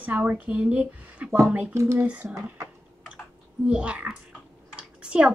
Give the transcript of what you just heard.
Sour candy while making this, so yeah. See how